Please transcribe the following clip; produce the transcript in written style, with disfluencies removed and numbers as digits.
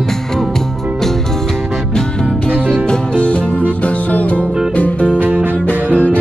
Music that soothes my soul.